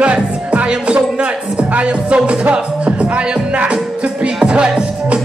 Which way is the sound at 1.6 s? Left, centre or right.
Right.